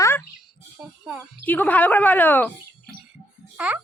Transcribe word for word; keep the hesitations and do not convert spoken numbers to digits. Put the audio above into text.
কি গো, ভালো করে বলো।